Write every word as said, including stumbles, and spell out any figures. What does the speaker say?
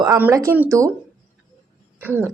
আমরা কিন্তু।